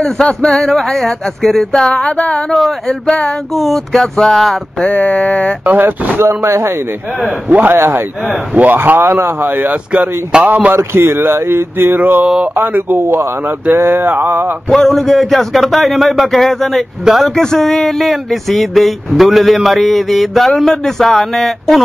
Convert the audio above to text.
Saas maahayna, waxay ahayd askari daacadaan oo xilbaan guud ka saarte. Heestu sidaan may ahayne, waxay ahayd: waxaan ahay askari amarkii la ii diro, anigu waana deeca. War unigeeki askartayni may baka heesanay dalka sidii liin dhisiiday dawladii mariidii dalma dhisaane.